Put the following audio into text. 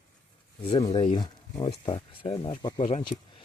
Землею. Ось так. Все, наш баклажанчик.